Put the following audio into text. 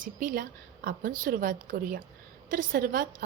रेसिपीला आपण सुरुवात करूया. तर सर्वात